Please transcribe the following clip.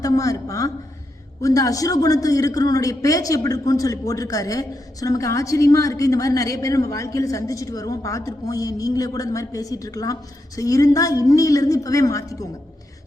இருப்பான். இந்த அசுர குணத்தை இருக்கிறவனுடைய பேச்சு எப்படி இருக்கும்னு சொல்லி போட்டிருக்காரு. ஸோ நமக்கு ஆச்சரியமா இருக்கு. இந்த மாதிரி நிறைய பேர் நம்ம வாழ்க்கையில சந்திச்சுட்டு வருவோம், பார்த்துருப்போம். ஏன் நீங்களே கூட இந்த மாதிரி பேசிட்டு இருக்கலாம். ஸோ இருந்தா இன்னிலிருந்து இப்பவே மாத்திக்கோங்க.